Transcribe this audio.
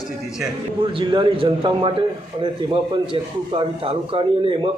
સ્થિતિ છે. જેતપુર જિલ્લાની જનતા માટે અને તેમાં પણ જેતપુર પાવી તાલુકાની અને એમાં.